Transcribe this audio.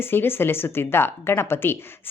ಸೇವೆ ಸಲ್ಲಿಸುತ್ತಿದ್ದ ಗಣಪತಿ.